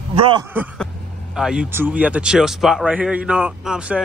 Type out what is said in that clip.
Bro. All right, YouTube, we at the chill spot right here, you know what I'm saying?